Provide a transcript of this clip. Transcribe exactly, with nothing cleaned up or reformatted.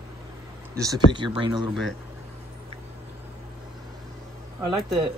Just to pick your brain a little bit. I like the.